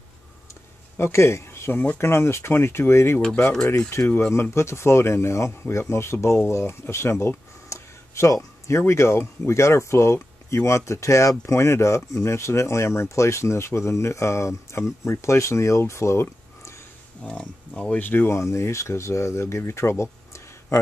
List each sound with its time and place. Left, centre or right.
0.9 s speech: left
6.5 s a sound: left
8.6 s speech: left
17.2 s speech: centre
17.9 s speech: left
18.3 s speech: left